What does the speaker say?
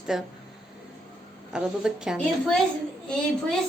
Arada da kendini. Polis.